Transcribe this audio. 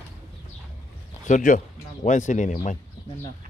سرجو وين سيلينيوم؟ وين؟